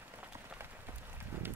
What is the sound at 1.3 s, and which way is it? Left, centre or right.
Horse, right.